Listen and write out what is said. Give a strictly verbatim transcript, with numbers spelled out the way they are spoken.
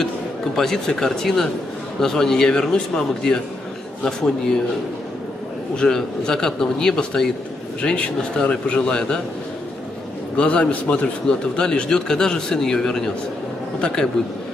Композиция, картина, название «Я вернусь, мама», где на фоне уже закатного неба стоит женщина старая, пожилая, да, глазами смотрит куда-то вдаль и ждет, когда же сын ее вернется. Вот такая будет.